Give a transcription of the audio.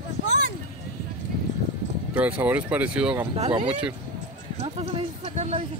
Pero el sabor es parecido a guamuchi. No, pues me hizo sacar la bicicleta.